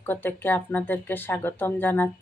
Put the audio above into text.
থেকে আপনাদেরকে স্বাগতম জানাচ্ছি।